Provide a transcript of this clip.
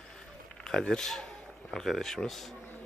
Kadir arkadaşımız.